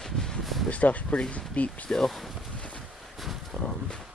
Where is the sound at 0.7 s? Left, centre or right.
Left.